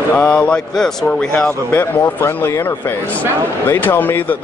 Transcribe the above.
Like this, where we have a bit more friendly interface. They tell me that